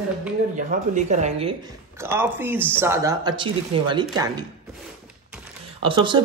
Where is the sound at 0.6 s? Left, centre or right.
Right.